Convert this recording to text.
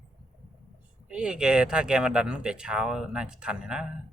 เอ้ยแกถ้าแกมาดันตั้งแต่เช้าน่าจะทันอยู่นะ